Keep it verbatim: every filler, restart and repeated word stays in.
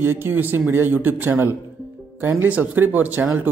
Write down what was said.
A Q U C Media YouTube channel. Kindly subscribe our channel to.